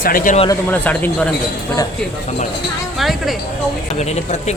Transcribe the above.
4.5 वाला तुम्हाला 3.5पर्यंत येईल बेटा. सांभाळा. बाळा इकडे. भेटेल प्रत्येक.